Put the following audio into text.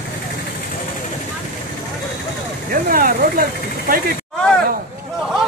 రోడ్ల పైకి.